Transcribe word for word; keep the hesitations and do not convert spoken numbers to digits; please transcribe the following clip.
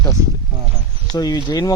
వస్తుంది. సో ఇవి జైన్.